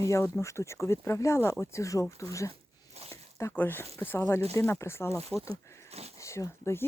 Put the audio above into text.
Я одну штучку відправляла, оцю жовту вже. Також писала людина, прислала фото, що доїхала.